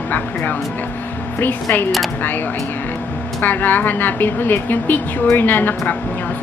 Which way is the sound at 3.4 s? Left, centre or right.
Left.